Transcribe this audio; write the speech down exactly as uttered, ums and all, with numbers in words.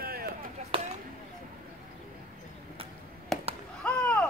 Come on, Justin.